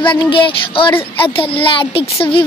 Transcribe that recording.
बन गए और एथलेटिक्स भी।